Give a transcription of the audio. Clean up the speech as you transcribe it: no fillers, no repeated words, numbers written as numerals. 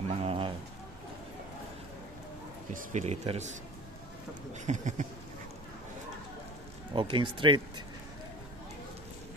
Mga escalators. Walking street.